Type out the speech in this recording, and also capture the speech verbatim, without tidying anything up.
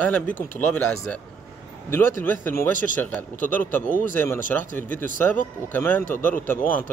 أهلا بكم طلاب الأعزاء. دلوقتي البث المباشر شغال وتقدروا تتابعوه زي ما أنا شرحت في الفيديو السابق، وكمان تقدروا تتابعوه عن طريق.